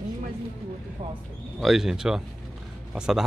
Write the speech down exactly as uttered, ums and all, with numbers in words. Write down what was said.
Olha aí, gente, ó. Passada.